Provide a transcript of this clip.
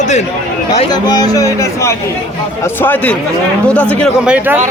দিন ভাই? বয়স এটা 6 দিন। আর 6 দিন। দুধ আছে কিরকম ভাই এটা?